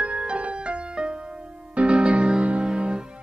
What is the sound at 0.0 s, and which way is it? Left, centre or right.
Music, right.